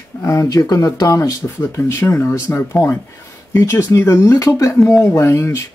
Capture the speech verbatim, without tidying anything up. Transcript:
And you're gonna damage the flipping tuner, there's no point. You just need a little bit more range.